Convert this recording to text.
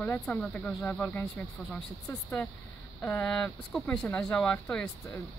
Polecam, dlatego że w organizmie tworzą się cysty. Skupmy się na ziołach, to jest